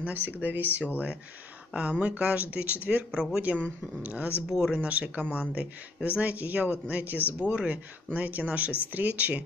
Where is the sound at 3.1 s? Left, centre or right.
Centre.